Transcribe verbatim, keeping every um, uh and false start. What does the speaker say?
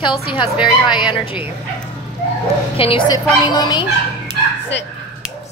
Kelsey has very high energy. Can you sit for me, Mommy? Sit.